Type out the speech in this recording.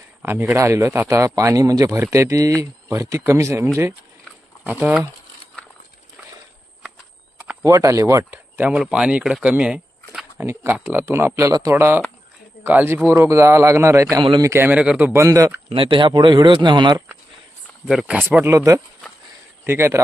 आम्ही इकडे आलेलो आहेत. आता पाणी म्हणजे भरती आहे, ती भरती कमीच आहे, म्हणजे आता वट आले वट, त्यामुळे पाणी इकडं कमी आहे. आणि कातलातून आपल्याला थोडा काळजीपूर्वक जावं लागणार आहे. त्यामुळे मी कॅमेरा करतो बंद, नाही तर ह्या पुढे व्हिडिओच नाही होणार जर घसपटलो तर. ठीक आहे तर.